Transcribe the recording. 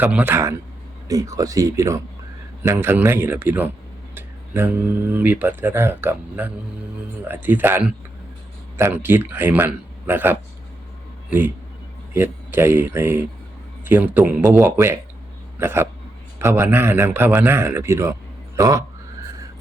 กรรมฐาน นี่ข้อ 4 พี่น้อง นั่งทางในล่ะพี่น้อง นั่งวิปัสสนากรรม นั่งอธิษฐาน ตั้งจิตให้มั่นนะครับ นี่เฮ็ดใจให้เที่ยงตรงบ่วอกแวกนะครับ ภาวนา นั่งภาวนาล่ะพี่น้องเนาะ